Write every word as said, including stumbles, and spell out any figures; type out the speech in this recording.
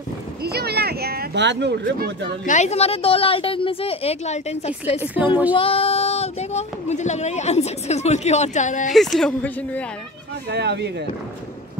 नीचे मजा आ गया। बाद में उड़ रहे बहुत ज्यादा। गाइस हमारे दो लालटेन में से एक लालटेन सक्सेसफुल हुआ। देखो मुझे लग रहा है ये अनसक्सेसफुल की ओर जा रहा है। स्लो मोशन में आ रहा है। हाँ, गया अभी गया।